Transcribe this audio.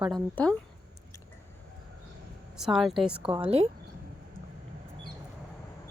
సరిపడంత సాల్ట్ వేసుకోవాలి.